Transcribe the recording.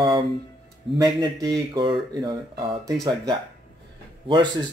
magnetic or, you know, things like that. Versus